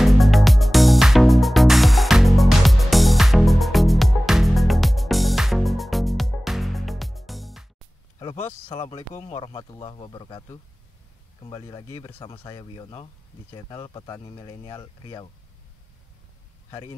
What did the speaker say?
Halo bos, assalamualaikum warahmatullahi wabarakatuh. Kembali lagi bersama saya Wiyono di channel Petani Milenial Riau. Hari